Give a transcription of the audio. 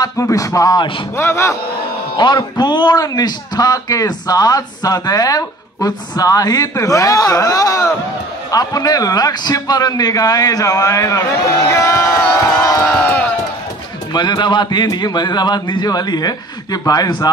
आत्मविश्वास और पूर्ण निष्ठा के साथ सदैव उत्साहित रहकर अपने लक्ष्य पर निगाहें जमाए रखूंगा। मजेदार बात ये नहीं है, मजेदार बात नीचे वाली है कि भाई साहब।